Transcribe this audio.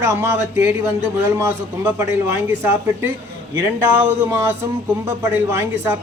அம்மாவை தேடி வந்து முதல் மாதம் கும்பப்படையில் வாங்கி சாப்பிட்டு, இரண்டாவது மாதம் கும்பப்படையில் வாங்கி சாப்பிட்டு.